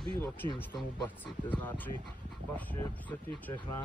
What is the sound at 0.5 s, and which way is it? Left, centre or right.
Speech, centre.